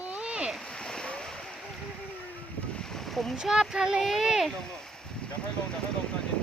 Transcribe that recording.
ผมชอบทะเล เดี๋ยวค่อยลงเดี๋ยวค่อยลงตอนเย็น.